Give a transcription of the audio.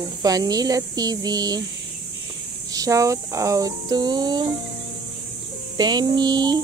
Vanilla TV. Shout out to Temi.